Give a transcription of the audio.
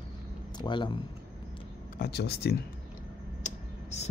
while I'm adjusting.